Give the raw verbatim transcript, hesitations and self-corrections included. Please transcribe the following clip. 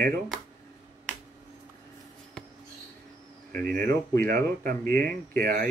El dinero, cuidado también que hay.